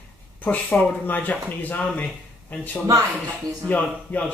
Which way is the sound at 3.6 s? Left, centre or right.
Left.